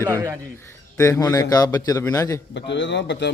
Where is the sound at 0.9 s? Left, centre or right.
Left.